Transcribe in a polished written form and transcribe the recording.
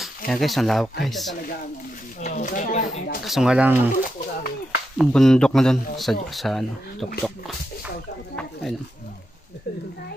Kaya guys, ang lawak guys. Kaso nga lang bundok na doon sa ano, tuktok. Ayun.